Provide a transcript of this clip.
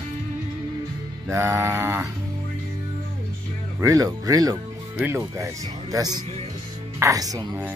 The reload, guys. That's awesome, man.